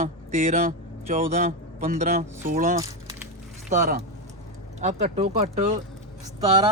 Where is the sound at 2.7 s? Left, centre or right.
Centre.